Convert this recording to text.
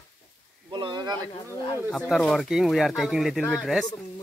After working, we are taking little bit rest.